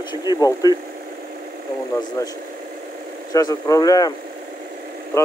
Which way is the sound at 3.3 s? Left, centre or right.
Centre.